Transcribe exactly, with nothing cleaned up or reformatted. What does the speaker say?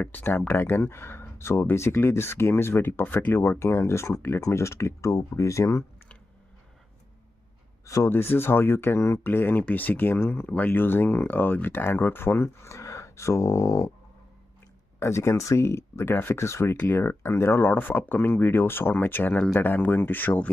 Snapdragon. So basically this game is very perfectly working, and just let me just click to resume. So this is how you can play any P C game while using uh, with Android phone. So as you can see, the graphics is very clear, and there are a lot of upcoming videos on my channel that I'm going to show with.